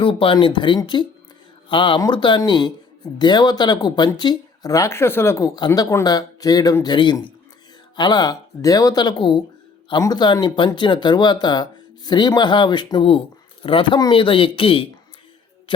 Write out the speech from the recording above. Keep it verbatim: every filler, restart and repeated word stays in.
రూపాన్ని ధరించి ఆ అమృతాన్ని దేవతలకు పంచి రాక్షసులకు అందకుండా చేయడం జరిగింది. అలా దేవతలకు అమృతాన్ని పంచిన తరువాత శ్రీ మహావిష్ణువు రథం మీద ఎక్కి.